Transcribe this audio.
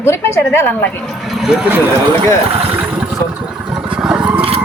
গরিব মানুষের দেলান লাগে। গরিব মানুষের লাগে।